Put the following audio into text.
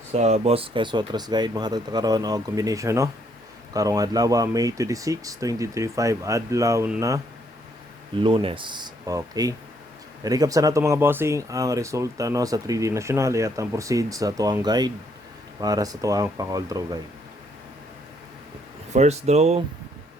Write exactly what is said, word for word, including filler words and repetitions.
Sa Boss Kay Swatres Guide, mahatag ta karon og combination, no. Karong adlaw, May twenty-six, twenty twenty-five, adlaw na Lunes. Okay. Recap sa nato, mga bossing, ang resulta, no, sa three D National at ang proceed sa tuang guide para sa tuang pang all draw guide. First draw.